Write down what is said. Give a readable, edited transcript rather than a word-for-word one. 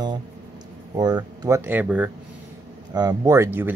or whatever board you will.